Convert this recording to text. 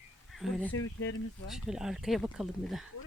Öyle. Söğütlerimiz var. Şöyle arkaya bakalım bir de.